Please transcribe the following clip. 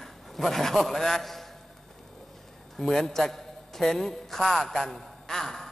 หมดแล้ว หมดแล้วใช่ไหม เหมือนจะเค้นฆ่ากัน อ่ะ